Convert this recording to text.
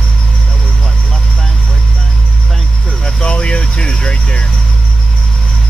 That was what, left bank, right bank, bank two. That's all the O2s right there.